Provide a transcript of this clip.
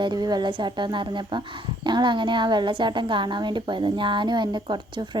അരുവി വെള്ളച്ചാട്ടം എന്ന് അറിഞ്ഞപ്പോൾ ഞങ്ങളങ്ങനെ ആ വെള്ളച്ചാട്ടം കാണാൻ വേണ്ടി പോയത്. ഞാനും എന്റെ കുറച്ച്.